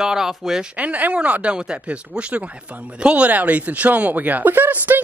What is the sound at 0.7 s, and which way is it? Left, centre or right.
Speech, right.